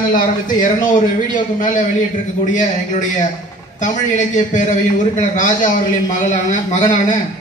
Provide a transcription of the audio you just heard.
ஆரம்பித்து 200 வீடியோக்கு மேலே வெளியிட்டிருக்கக்கூடிய எங்களுடைய தமிழ் இலக்கிய பேரவையின் உறுப்பினர் ராஜா அவர்களின் மகனான.